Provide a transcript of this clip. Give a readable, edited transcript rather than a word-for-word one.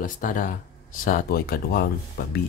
Plastada sa ato ay kaduhang pabi.